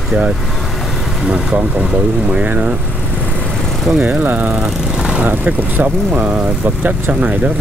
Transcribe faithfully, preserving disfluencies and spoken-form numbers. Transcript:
Chơi mà con còn bự hơn mẹ nữa. Có nghĩa là à, cái cuộc sống mà vật chất sau này đó.